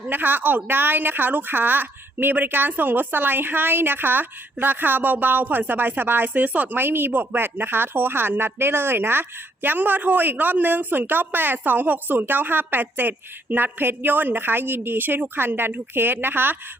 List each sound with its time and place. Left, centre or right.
0.1 s speech: right